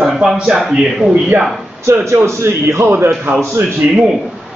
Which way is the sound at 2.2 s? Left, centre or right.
Right.